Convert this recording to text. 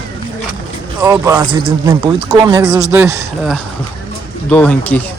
Опа, з відвідним повідком, як завжди, довгенький.